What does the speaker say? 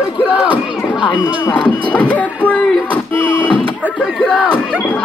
Get out! I'm trapped. I can't breathe! I can't get out!